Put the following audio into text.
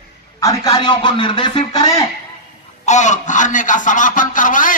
अधिकारियों को निर्देशित करें और धरने का समापन करवाएं।